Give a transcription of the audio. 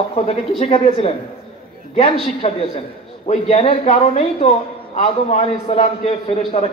পক্ষ থেকে কি শিক্ষা দিয়েছিলেন? জ্ঞান শিক্ষা দিয়েছেন। ওই জ্ঞানের কারণেই তো আদম আলাইহিস সালামকে ফেরেশতারা।